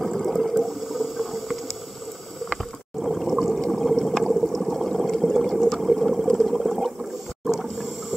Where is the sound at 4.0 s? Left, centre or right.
Centre.